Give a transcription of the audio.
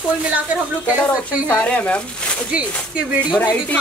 कुल मिलाकर हम लोग कह सकते हैं सारे हैं मैम जी कि वीडियो में।